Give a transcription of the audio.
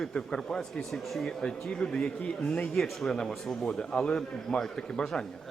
В Карпатській Січі ті люди, які не є членами «Свободи», але мають таке бажання?